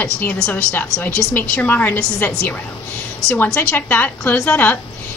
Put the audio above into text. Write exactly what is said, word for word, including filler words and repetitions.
Touched any of this other stuff. So I just make sure my hardness is at zero. So once I check that, close that up.